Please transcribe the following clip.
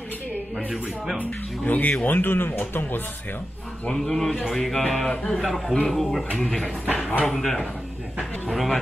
만들고 있고요. 지금 여기 원두는 어떤 거 쓰세요? 원두는 저희가 따로 공급을 받는 데가 있어요. 여러 군데를 알아봤는데 저렴한.